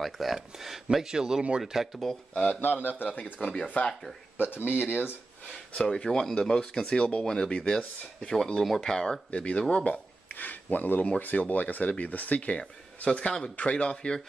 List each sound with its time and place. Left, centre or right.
0.0 s speech: centre
0.9 s a man's voice: centre
2.3 s speech: centre
2.6 s speech: left
4.5 s speech: left
5.8 s speech: centre
9.3 s speech: left
10.3 s speech: left; by 14.2 s centre